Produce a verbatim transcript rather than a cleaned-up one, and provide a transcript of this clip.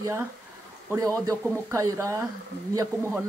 Ũrĩa wothe ũkũmũkaĩra nĩ ekũmũhonokia.